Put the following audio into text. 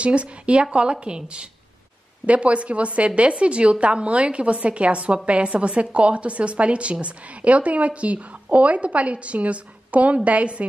E a cola quente. Depois que você decidiu o tamanho que você quer a sua peça, você corta os seus palitinhos. Eu tenho aqui 8 palitinhos com 10